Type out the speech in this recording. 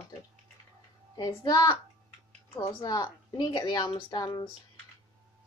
There's that. Close that. We need to get the armor stands.